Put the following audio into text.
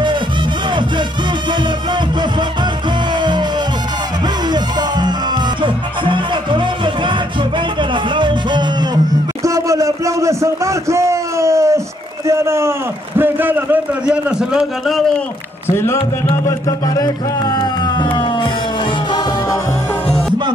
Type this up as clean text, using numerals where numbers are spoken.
No se escucha el aplauso, San Marcos. Ahí está. Se anda atorando el gacho. Venga el aplauso. ¿Cómo le aplaude San Marcos? Diana, regala nuestra Diana, se lo ha ganado. Se lo ha ganado esta pareja.